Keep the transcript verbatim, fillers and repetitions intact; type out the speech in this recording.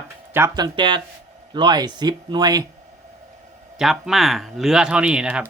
จับตั้งแต่ ร้อยสิบหน่วย จับมาเหลือเท่านี้นะครับ